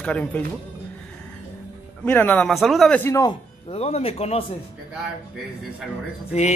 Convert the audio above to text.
En Facebook. Mira nada más, saluda, vecino. ¿De dónde me conoces? ¿Qué tal? Desde San Lorenzo. Sí.